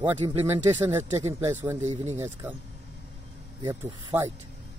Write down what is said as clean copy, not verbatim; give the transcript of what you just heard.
What implementation has taken place when the evening has come? We have to fight.